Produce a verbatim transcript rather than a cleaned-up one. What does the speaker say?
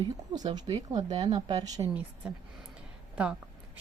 Логіку завжди кладе на перше місце. Так.